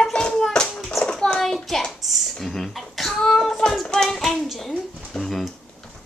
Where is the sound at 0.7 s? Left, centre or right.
Centre.